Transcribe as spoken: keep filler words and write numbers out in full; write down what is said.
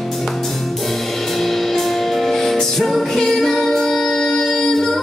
Stroking.